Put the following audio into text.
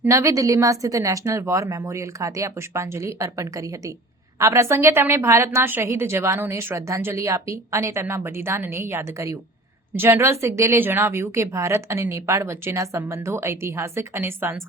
નવી દિલ્હીમાં સ્થિત national war memorial ખાતે આ પુષ્પાંજલિ અર્પણ કરી હતી. આ પ્રસંગે તેમણે ભારતના શહીદ જવાનોને શ્રદ્ધાંજલિ આપી અને તેમના બલિદાનને યાદ કર્યું. જનરલ સિગ્દેલે જણાવ્યું કે ભારત અને નેપાળ વચ્ચેના સંબંધો ઐતિહાસિક અને સાંસ્કૃતિક.